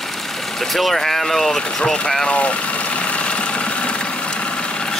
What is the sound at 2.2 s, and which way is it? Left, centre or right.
Engine, left.